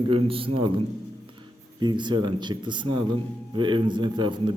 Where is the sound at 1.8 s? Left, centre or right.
Centre.